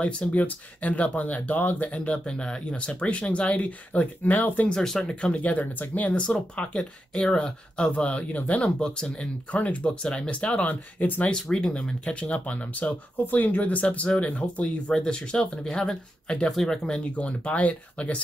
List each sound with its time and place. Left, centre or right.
0.3 s speech: left
2.0 s speech: centre
5.0 s speech: left
8.7 s speech: centre
9.5 s speech: left
11.2 s speech: centre; by 13.8 s left
13.8 s speech: centre
17.2 s speech: left